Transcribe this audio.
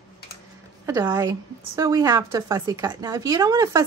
a die, so we have to fussy cut. Now, if you don't want to fussy